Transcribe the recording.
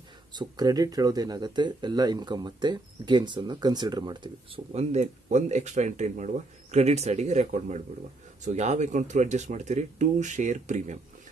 So credit ಹೇಳೋದೇನಾಗುತ್ತೆ, ಎಲ್ಲ income ಮತ್ತೆ gains ಅನ್ನ ಕನ್ಸಿಡರ್ ಮಾಡ್ತೀವಿ. ಸೊ ಒಂದು ಎಕ್ಸ್ಟ್ರಾ ಎಂಟ್ರಿ ಮಾಡುವ, ಕ್ರೆಡಿಟ್ ಸೈಡಿಗೆ ರೆಕಾರ್ಡ್ ಮಾಡಿಬಿಡುವ. ಸೊ ಯಾವ account through adjust ಮಾಡ್ತೀರಿ? To share premium.